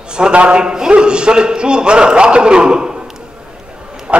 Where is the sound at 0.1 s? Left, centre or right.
Right.